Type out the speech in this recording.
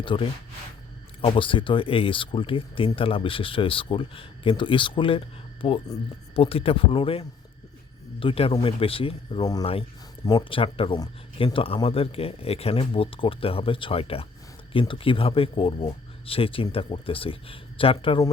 ভিতরে অবস্থিত এই স্কুলটি তিনতলা বিশিষ্ট স্কুল, কিন্তু স্কুলের প্রতিটা ফ্লোরে দুইটা রুমের বেশি রুম নাই, মোট 4টা রুম। কিন্তু আমাদেরকে এখানে বুথ করতে হবে 6টা, কিন্তু কিভাবে করব সেই চিন্তা করতেছি। 4টা রুমে।